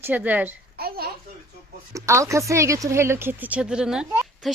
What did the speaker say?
Çadır. Evet. Al kasaya götür Hello Kitty çadırını.